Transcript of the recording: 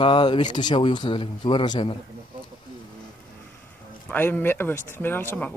Hvað viltu sjá í úrslitaleiknum? Þú verður að segja mér. Æ, mér, þú veist, mér er alls sama.